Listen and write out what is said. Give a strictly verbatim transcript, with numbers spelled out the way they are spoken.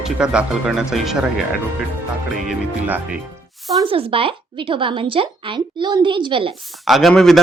याचिका दाखल करण्याचा इशाराही ॲडव्होकेट काकडे यांनी दिला आहे. Sponsors by Vithoba Manchan and Londhe Jewellers. आगामी विधान.